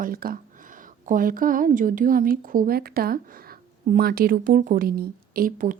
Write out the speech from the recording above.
কলকা যদিও আমি খুব একটা মাটির উপর করিনি, এই।